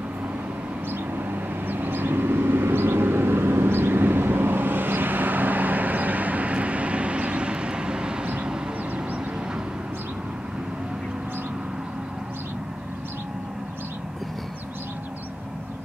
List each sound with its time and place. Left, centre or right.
1.1 s vehicle: right